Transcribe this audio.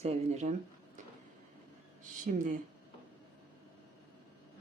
Sevinirim. Şimdi.